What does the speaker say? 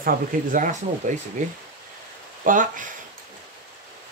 Fabricator's arsenal, basically. But